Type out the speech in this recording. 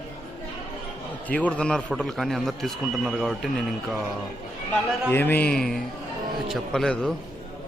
తీయకూడదన్నారు ఫోటోలు, కానీ అందరు తీసుకుంటున్నారు కాబట్టి నేను ఇంకా ఏమీ చెప్పలేదు.